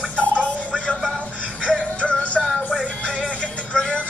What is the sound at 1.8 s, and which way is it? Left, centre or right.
Music, left.